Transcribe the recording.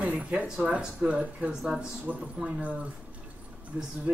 Minikit, so that's good, because that's what the point of this video.